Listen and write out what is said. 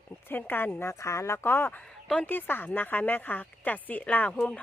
เช่นกันนะคะ แล้วก็ต้นที่3นะคะแม่คะจัดศิลาหุ้ม